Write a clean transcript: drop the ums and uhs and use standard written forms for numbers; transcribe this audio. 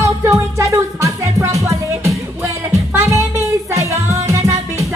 How to introduce myself properly? Well, my name is Zion and I've been.